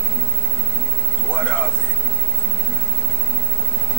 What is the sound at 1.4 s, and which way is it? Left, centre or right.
Speech, left.